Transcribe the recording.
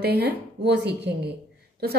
हैं वो सीखेंगे। तो।